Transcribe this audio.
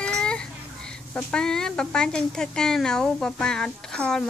ប៉ាប៉ាប៉ាប៉ាចេញធ្វើការនៅប៉ាប៉ាអត់ខល។